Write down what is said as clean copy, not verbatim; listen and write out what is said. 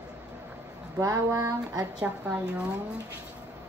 Bawang at saka yung